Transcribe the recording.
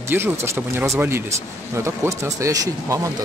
Поддерживаются, чтобы не развалились. Но это кости настоящей мамонта.